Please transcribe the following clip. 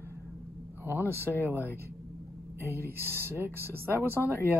I want to say like 86. Is that what's on there? Yeah,